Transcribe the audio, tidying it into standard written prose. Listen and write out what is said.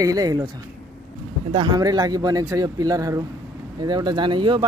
हिलै हिलो छ। यता हाम्रै लागि बनेको छ यो पिलरहरू। यता एउटा जाने यो।